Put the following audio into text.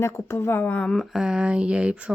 Nakupowałam jej przy